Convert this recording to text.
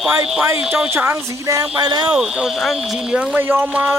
ไปไปเจ้าช้างสีแดงไปแล้ว เจ้าช้างสีเหลืองไม่ยอมมา